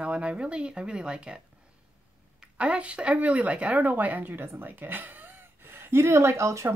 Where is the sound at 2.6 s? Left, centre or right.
Right.